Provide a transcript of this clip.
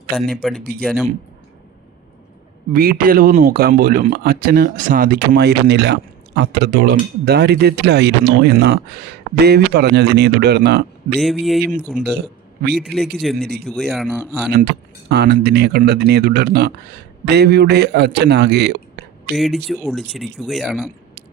തന്നെ പഠിപ്പിക്കാനും വീട്ടുചെലവ് നോക്കാൻ പോലും അച്ഛന് സാധിക്കുമായിരുന്നില്ല. അത്രത്തോളം ദാരിദ്ര്യത്തിലായിരുന്നു എന്ന് ദേവി പറഞ്ഞതിനെ തുടർന്ന് ദേവിയെയും കൊണ്ട് വീട്ടിലേക്ക് ചെന്നിരിക്കുകയാണ് ആനന്ദ്. ആനന്ദിനെ കണ്ടതിനെ തുടർന്ന് ദേവിയുടെ അച്ഛനാകെ പേടിച്ച് ഒളിച്ചിരിക്കുകയാണ്.